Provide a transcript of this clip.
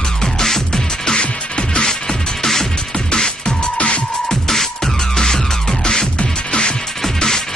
(no speech)